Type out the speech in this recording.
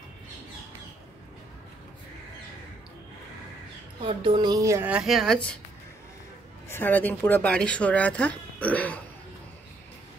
और दो नहीं आया है आज, सारा दिन पूरा बारिश हो रहा था।